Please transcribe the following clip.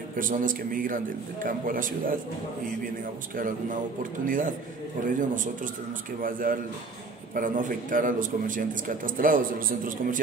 Personas que migran del campo a la ciudad y vienen a buscar alguna oportunidad. Por ello nosotros tenemos que vallar para no afectar a los comerciantes catastrados de los centros comerciales.